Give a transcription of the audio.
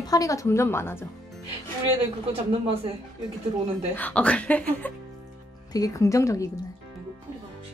파리가 점점 많아져. 우리 애들 그거 잡는 맛에 여기 들어오는데. 아, 그래? 되게 긍정적이구나. 이거 뿌리가 혹시.